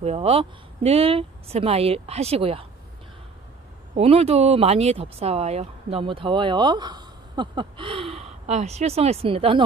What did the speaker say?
늘 스마일 하시고요. 오늘도 많이 덥사와요. 너무 더워요. 아, 실성했습니다.